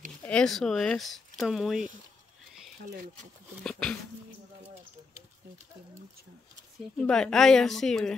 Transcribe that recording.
Eso es, está muy... Ay, así ve.